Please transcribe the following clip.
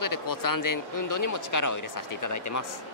で交通安全運動にも力を入れさせていただいてます。